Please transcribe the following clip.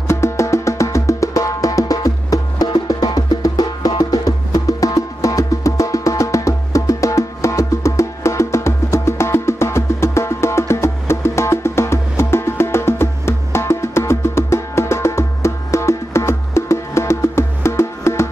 (no speech)